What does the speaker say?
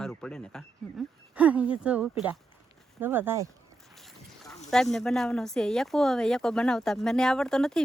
સારું પડે ને કા? એ જો ઉપડ્યા જવા થાય. સાહેબને બનાવવાનો છે એકો. હવે એકો બનાવતા મને આવડતો નથી.